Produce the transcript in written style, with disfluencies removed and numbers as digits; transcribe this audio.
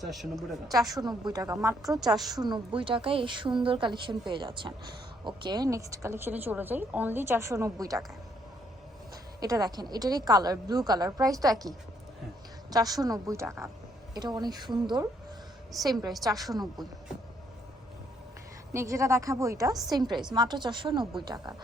490 টাকা। 490 টাকা, মাত্র 490 টাকায় এই সুন্দর কালেকশন পেয়ে যাচ্ছেন। ওকে, নেক্সট কালেকশনে চলে যাই। অনলি 490 টাকায়। এটা দেখেন, এটারই colour blue colour, price তো একই। হ্যাঁ। 490 টাকা। এটা অনেক সুন্দর, same price 490। Next যেটা দেখাবো এটা সেম প্রাইস, মাত্র 490 টাকা।